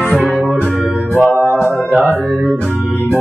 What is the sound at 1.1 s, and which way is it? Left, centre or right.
Music, right.